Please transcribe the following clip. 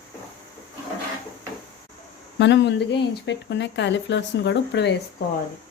మనం ముందుగా వేయించి పెట్టుకున్న కాలీఫ్లవర్స్ని కూడా ఇప్పుడు వేసుకోవాలి.